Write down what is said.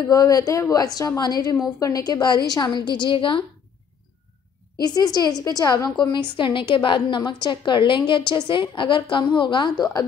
भिगोए हुए थे वो एक्स्ट्रा पानी रिमूव करने के बाद ही शामिल कीजिएगा। इसी स्टेज पे चावलों को मिक्स करने के बाद नमक चेक कर लेंगे अच्छे से, अगर कम होगा तो।